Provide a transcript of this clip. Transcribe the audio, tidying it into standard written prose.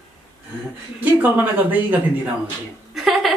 के कल्पना गर्दै गर्दै निदाउनुहुन्छ यहाँ?